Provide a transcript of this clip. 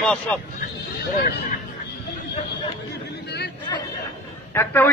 একটা।